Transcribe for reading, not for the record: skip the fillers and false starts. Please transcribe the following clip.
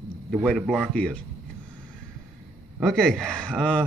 the way the block is. Okay.